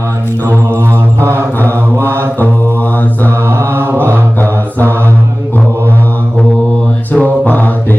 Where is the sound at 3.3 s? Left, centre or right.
Right.